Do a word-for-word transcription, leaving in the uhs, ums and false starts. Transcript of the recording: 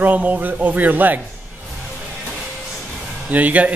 Throw them over, over your leg. You know, you got.